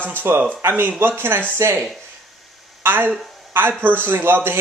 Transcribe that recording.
2012. I mean, what can I say? I personally love the